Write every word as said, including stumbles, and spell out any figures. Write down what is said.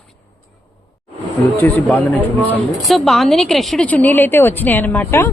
ఇది వచ్చేసి బాందని చున్నీస్ అండి. సో బాందిని క్రష్డ్ చున్నీలు అయితే వచ్చినాయి అనమాట.